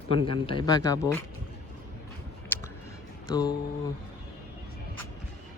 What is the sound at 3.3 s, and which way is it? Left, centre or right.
Speech, centre.